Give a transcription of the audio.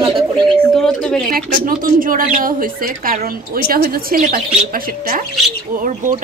আলাদা করে দিয়েছি। দূরত্ব বেড়ে একটা নতুন জোড়া দেওয়া হয়েছে, কারণ ওইটা হলো ছেলে পাখি, ওই পাশেরটা ওর বউটা।